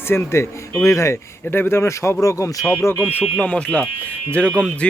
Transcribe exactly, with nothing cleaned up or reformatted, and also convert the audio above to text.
সেন্তে উপস্থিত হয়। এটার ভিতরে আমরা সব রকম সব রকম শুকনো মশলা, যেরকম।